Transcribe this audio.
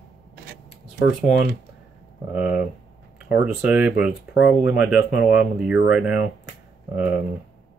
This first one, hard to say, but it's probably my death metal album of the year right now.